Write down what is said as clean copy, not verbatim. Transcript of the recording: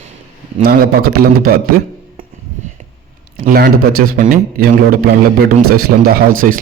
நாங்கள் பக்கத்துலேருந்து பார்த்து லேண்டு பர்ச்சேஸ் பண்ணி எங்களோட பிளானில் பெட்ரூம் சைஸ்லேருந்து ஹால் சைஸ்.